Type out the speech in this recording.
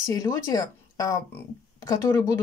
Все люди, которые будут